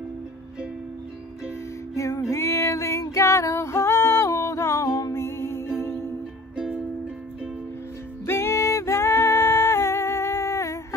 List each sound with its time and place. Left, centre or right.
2.0 s music: left
6.5 s music: centre
8.3 s music: left